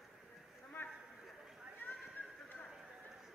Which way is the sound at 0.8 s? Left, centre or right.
Left.